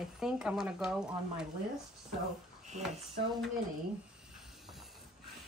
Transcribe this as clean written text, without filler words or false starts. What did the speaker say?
I think I'm going to go on my list. So we have so many.